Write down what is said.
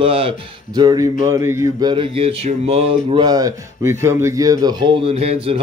Life. Dirty money, you better get your mug right. We come together holding hands and